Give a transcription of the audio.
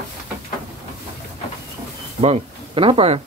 Bang, kenapa ya?